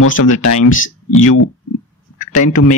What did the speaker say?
Most of the times you tend to make